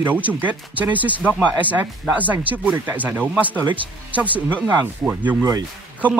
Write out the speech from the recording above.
Đấu chung kết, Genesis Dogma SF đã giành chức vô địch tại giải đấu Master League trong sự ngỡ ngàng của nhiều người. Không.